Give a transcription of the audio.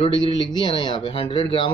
Degree लिख दिया ना यहाँ पे, 100 ग्राम।